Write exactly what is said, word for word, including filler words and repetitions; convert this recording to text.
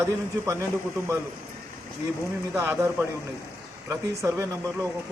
పది నుంచి పన్నెండు కుటుంబాలు ఈ భూమి మీద ఆధారపడి ఉన్నాయి. ప్రతి సర్వే నంబర్లో ఒక.